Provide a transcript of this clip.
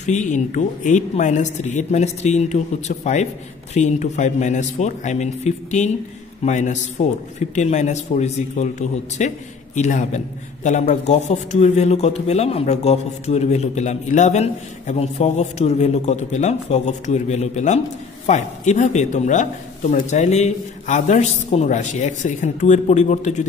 3 into 8 minus 3, 8 minus 3 into হচ্ছে 5, 3 into 5 minus 4, I mean 15 minus 4, 15 minus 4 is equal to হচ্ছে 11। তাহলে আমরা গফ of two এর ভ্যালু কত পেলাম? আমরা গফ অফ টু এর ভ্যালু পেলাম 11 এবং fog of two এর ভ্যালু কত পেলাম? Fog of two এর ভ্যালু পেলাম 5। এভাবে তোমরা চাইলে আদার্স কোনো রাশি এক্স, এখানে টু এর পরিবর্তে যদি